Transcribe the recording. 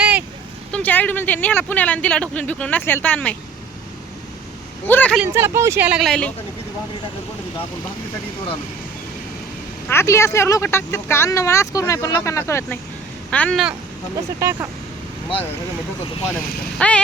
ए, तुमच्या आयडी म्हणते नेहाला पुण्याला आणि दिला ढोकलून बिकलून नसल्याला ताण माय. उतरा खाली आणि चला, पाऊस यायला लागलाय लय. लोकांनी किती भाकरी टाकली कोणी तिथं, आपण भाकरीसाठी इथवर आलो. आकली असल्यावर लोक टाकतात का अन्न? नाश करू नाही, पण लोकांना कळत नाही अन्न कसं टाका. माझ्या ह्याच्यामध्ये ढोकलतो पाण्यामध्ये. अय.